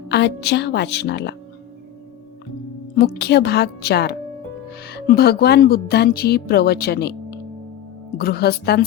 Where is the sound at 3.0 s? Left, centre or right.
Left.